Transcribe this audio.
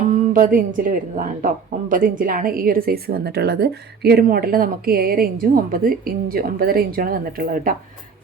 9 ഇഞ്ചിൽ വരുന്നതാണ് കേട്ടോ. 9 ഇഞ്ചിലാണ് ഈ ഒരു സൈസ് വന്നിട്ടുള്ളത്. ഈ ഒരു മോഡലിൽ നമുക്ക് 7.5 ഇഞ്ചും 9 ഇഞ്ച് 9.5 ഇഞ്ചുമാണ് വന്നിട്ടുള്ളത് കേട്ടോ.